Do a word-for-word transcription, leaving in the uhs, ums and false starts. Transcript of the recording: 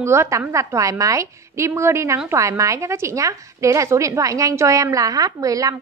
Ngứa, tắm giặt thoải mái, đi mưa đi nắng thoải mái nha các chị nhá. Để lại số điện thoại nhanh cho em là H mười lăm.